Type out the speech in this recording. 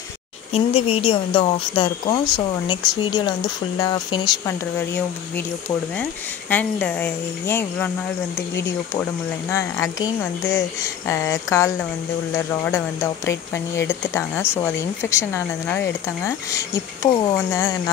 இந்த வீடியோ வந்து ஆஃப் தான் இருக்கும். ஸோ நெக்ஸ்ட் வீடியோவில் வந்து ஃபுல்லாக ஃபினிஷ் பண்ணுற வரையும் வீடியோ போடுவேன். அண்ட் ஏன் இவ்வளோ நாள் வந்து வீடியோ போட முடியலன்னா, அகெயின் வந்து காலில் வந்து உள்ள ராடை வந்து ஆப்ரேட் பண்ணி எடுத்துட்டாங்க. ஸோ அது இன்ஃபெக்ஷன் ஆனதுனால எடுத்தாங்க. இப்போது வந்து.